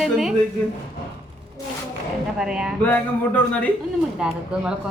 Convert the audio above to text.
എന്താ പറയാ? Dragon fruit എവിടുന്നാടി? ഒന്നും മിണ്ടാതെ. നിങ്ങളൊക്കെ.